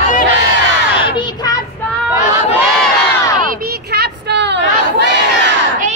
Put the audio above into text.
AB Capstone! AB Capstone!